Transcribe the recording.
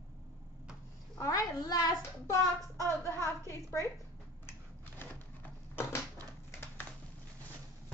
All right, last box of the half case break.